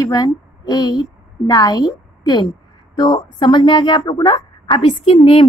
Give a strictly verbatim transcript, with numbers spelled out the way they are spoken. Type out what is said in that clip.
Seven eight nine ten. तो समझ में आ गया आप लोगों को ना। अब इसकी नेम।